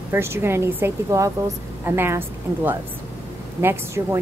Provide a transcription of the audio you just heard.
First, you're going to need safety goggles, a mask, and gloves. Next, you're going